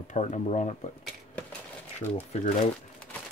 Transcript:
Part number on it, but sure we'll figure it out.